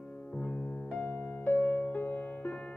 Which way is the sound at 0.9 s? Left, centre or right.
Left.